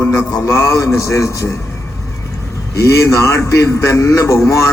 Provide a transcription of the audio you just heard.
ഖളാഅനുസരിച്ച് ഈ നാട്ടിൽ തന്നെ.